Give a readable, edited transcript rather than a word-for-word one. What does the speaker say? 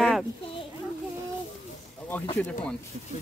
I'll get you a different one.